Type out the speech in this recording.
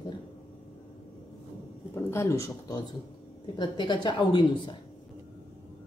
तर आपण घालू शकतो अजून, ते प्रत्येकाच्या आवडीनुसार.